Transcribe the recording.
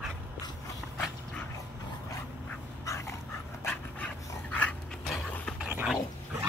(no speech)